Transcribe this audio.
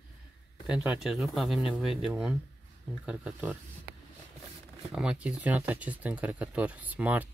Pentru acest lucru avem nevoie de un încărcător. Am achiziționat acest încărcător Smart.